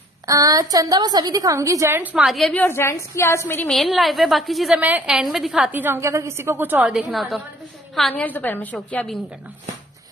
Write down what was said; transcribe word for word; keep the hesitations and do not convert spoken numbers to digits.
आ, चंदा बस अभी दिखाऊंगी, जेंट्स मारिया भी और जेंट्स की आज मेरी मेन लाइव है, बाकी चीजें मैं एंड में दिखाती जाऊंगी अगर किसी को कुछ और देखना हो तो। हाँ नहीं, आज दोपहर में शो किया, अभी नहीं करना।